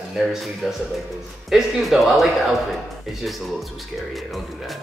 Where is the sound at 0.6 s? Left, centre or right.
Centre.